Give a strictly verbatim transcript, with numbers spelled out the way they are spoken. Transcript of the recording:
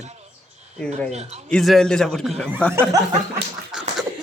Israel. ইসরায়েলকে support করে।